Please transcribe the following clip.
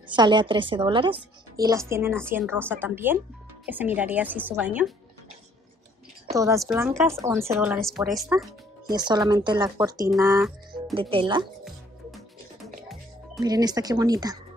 Sale a 13 dólares y las tienen así en rosa también, que se miraría así su baño. Todas blancas, 11 dólares por esta. Y es solamente la cortina de tela. Miren esta qué bonita.